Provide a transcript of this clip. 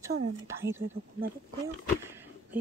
1,000원에 다이소에서 구매를 했고요.